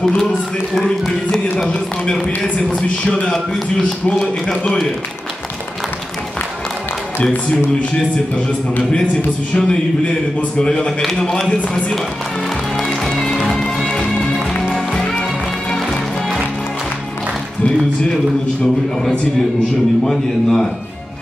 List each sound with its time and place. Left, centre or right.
0.7 s a man's voice: centre
3.1 s music: left
9.6 s music: left
13.2 s music: centre
13.9 s music: left
20.1 s a man's voice: centre